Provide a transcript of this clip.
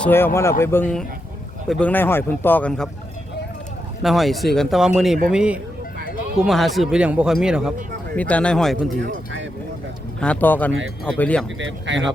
สวยออกมาแล้วไปเบิ่งนายห้อยเพิ่นต่อกันครับ นายห้อยซื้อกันแต่ว่ามื้อนี้บ่มี ผู้มาหาซื้อไปเลี้ยงบ่ค่อยมีหรอกครับ มีแต่นายห้อยเพิ่นสิ หาต่อกันเอาไปเลี้ยงนะครับ